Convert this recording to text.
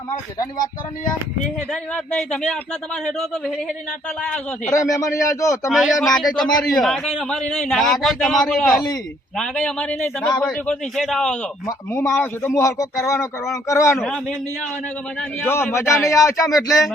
અમારા શેઠાની વાત કરો ને યાર. એ હેઠાની વાત નહીં, તમે આટલા તમારા હેઠો તો હેડી હેડી નાટલા લાયા છો. અરે મહેમાન યાર, જો તમે યાર નાગાઈ તમારી હે. નાગાઈ અમારી નહીં, નાગાઈ નાગાઈ તમારી પહેલી. નાગાઈ અમારી નહીં, તમે ના ભાઈ. ખોટી ખોટી શેઠ આવો છો. હું મારો છું તો હું હરખો કરવાનો કરવાનો કરવાનો. ના, મેં નહીં આવે ને મજા નહીં આવે. જો મજા નહીં આવે ચમ એટલે?